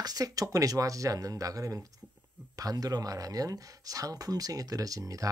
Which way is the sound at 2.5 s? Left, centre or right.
Right.